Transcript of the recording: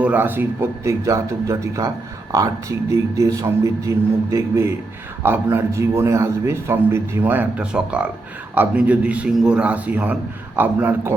রাশির প্রত্যেক জাতক জাতিকা আর্থিক দিক দিয়ে সমৃদ্ধির মুখ দেখবে। আপনার জীবনে আসবে সমৃদ্ধিময় একটা সকাল। আপনি যদি সিংহ রাশি হন, আপনার।